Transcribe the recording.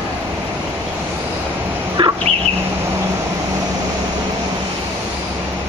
(no speech)